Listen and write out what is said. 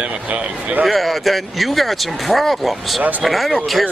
Yeah, then you got some problems. And I don't care.